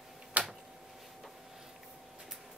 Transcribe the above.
(no speech)